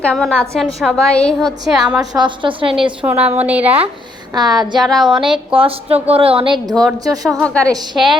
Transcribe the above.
কেমন আছেন সবাই? এই হচ্ছে আমার ষষ্ঠ শ্রেণীর সোনামণিরা, যারা অনেক কষ্ট করে অনেক ধৈর্য সহকারে শেষ।